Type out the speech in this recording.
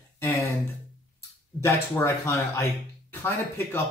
And that's where I kind of pick up.